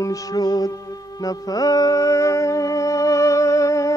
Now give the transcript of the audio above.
شد نفس.